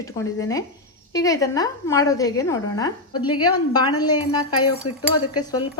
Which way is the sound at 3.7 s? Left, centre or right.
Centre.